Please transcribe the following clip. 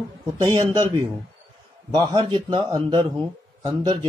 उतना ही अंदर भी हूँ। बाहर जितना अंदर हूँ, अंदर।